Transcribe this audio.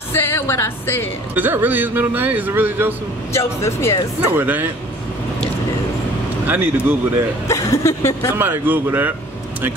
Said what I said. Is that really his middle name? Is it really Joseph? Joseph, yes. No, it ain't. Yes, it is. I need to Google that. Somebody Google that and